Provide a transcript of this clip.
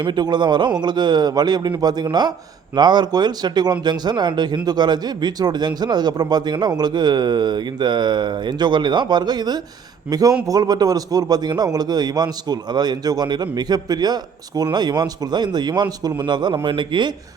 லிமிட்டுக்குள்ளே தான் வரும். உங்களுக்கு வழி எப்படின்னு பார்த்தீங்கன்னா Nagercoil Chettikulam junction and Hindu college beach road junction. அதுக்கப்புறம் பார்த்தீங்கன்னா உங்களுக்கு இந்த என்ஜிஓ காலனி தான். பாருங்கள், இது மிகவும் புகழ்பெற்ற ஒரு ஸ்கூல் பார்த்தீங்கன்னா உங்களுக்கு இவான் ஸ்கூல். அதாவது என்ஜிஓ காலனியில் மிகப்பெரிய ஸ்கூல்னால் இவான் ஸ்கூல் தான். இந்த இவான் ஸ்கூல் முன்னால் தான் நம்ம இன்றைக்கி